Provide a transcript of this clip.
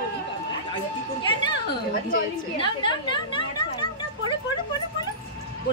কেন? নাও নাও নাও নাও নাও নাও নাও, পড়ো পড়ো পড়ো পড়ো।